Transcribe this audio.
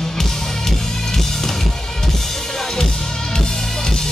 (no speech)